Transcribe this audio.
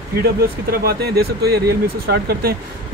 TWS की तरफ आते हैं, देख सकते हो ये Realme से स्टार्ट करते हैं।